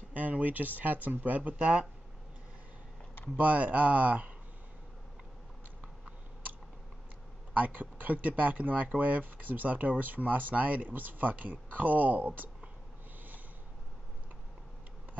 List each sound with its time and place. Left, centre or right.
0.1 s speech: right
3.3 s speech: right
7.5 s speech: right